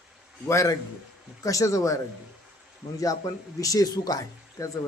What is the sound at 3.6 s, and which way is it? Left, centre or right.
Speech, left.